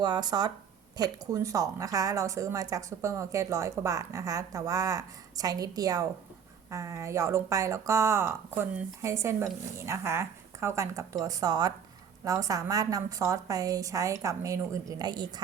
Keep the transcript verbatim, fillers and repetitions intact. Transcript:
ซอสเผ็ดคูณสองนะคะ เราซื้อมาจากซูเปอร์มาร์เก็ตร้อยกว่าบาทนะคะ แต่ว่าใช้นิดเดียว เหยาะลงไปแล้วก็คนให้เส้นบะหมี่นะคะ เข้ากันกับตัวซอส เราสามารถนำซอสไปใช้กับเมนูอื่นๆได้อีกค่ะ